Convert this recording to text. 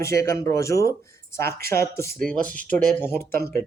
అభిషేకం రోజు సాక్షాత్తు శ్రీ వశిష్ఠుడే ముహూర్తం పెట్టి.